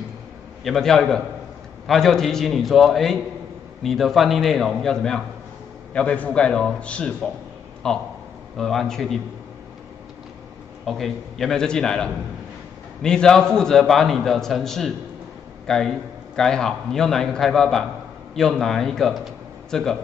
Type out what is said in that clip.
有没有跳一个？它就提醒你说，哎，你的范例内容要怎么样？要被覆盖了哦，是否？好，我按确定。OK，有没有就进来了？你只要负责把你的程式改好，你用哪一个开发板，用哪一个这个。